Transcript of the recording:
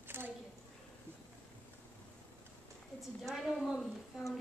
Like it. It's a dino mummy found.